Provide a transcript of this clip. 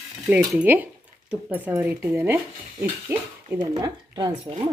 ಪ್ಲೇಟಿಗೆ ತುಪ್ಪ ಸವರಿ ಇಟ್ಟಿದ್ದೇನೆ. ಇದಕ್ಕೆ ಇದನ್ನು ಟ್ರಾನ್ಸ್ಫರ್.